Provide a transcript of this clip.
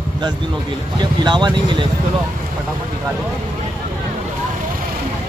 10 दिनों के लिए, इसके अलावा नहीं मिलेगा। चलो फटाफट दिखा देते हैं।